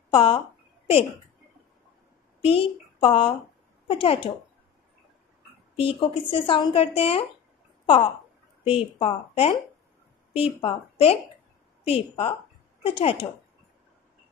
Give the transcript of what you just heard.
P pig. P P potato. P को किससे sound करते हैं? प। P P pen, P P pig, P P potato.